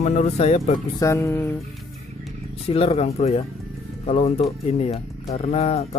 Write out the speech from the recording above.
Menurut saya bagusan sealer Kang Bro ya, kalau untuk ini ya, karena